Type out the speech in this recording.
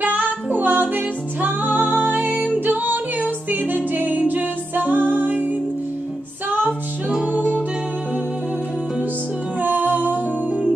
Back while there's time, don't you see the danger sign? Soft shoulders surround.